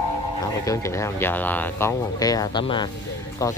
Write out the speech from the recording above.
Đó, cô chú anh chị thấy không? Giờ là có một cái tấm có.